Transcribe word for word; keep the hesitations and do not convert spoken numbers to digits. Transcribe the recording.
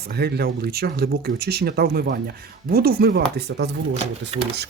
Гель для обличчя, глибоке очищення та вмивання. Буду вмиватися та зволожувати свою шкіру.